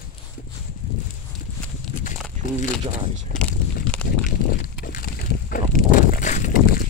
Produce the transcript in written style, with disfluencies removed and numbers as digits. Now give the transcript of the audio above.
2 liter johns.